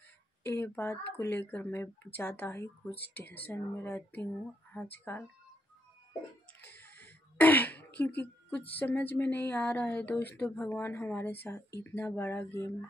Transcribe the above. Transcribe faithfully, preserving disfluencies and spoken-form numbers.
ये बात को लेकर मैं ज़्यादा ही कुछ टेंशन में रहती हूँ आजकल, क्योंकि कुछ समझ में नहीं आ रहा है दोस्तों, भगवान हमारे साथ इतना बड़ा गेम।